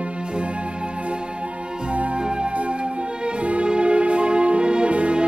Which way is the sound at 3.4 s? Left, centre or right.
Right.